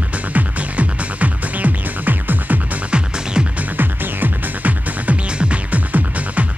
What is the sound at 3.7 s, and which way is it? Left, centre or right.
Music, right.